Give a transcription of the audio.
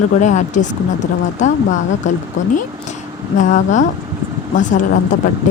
కూడా యాడ్ చేసుకున్న తర్వాత బాగా కలుపుకొని బాగా మసాలాలు అంతా పట్టే.